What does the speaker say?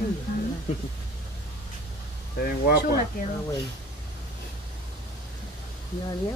Está bien guapa. Chula quedó. Ah, bueno.